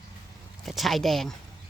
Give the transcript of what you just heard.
กระชายแดง